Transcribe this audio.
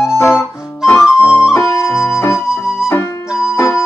(no speech)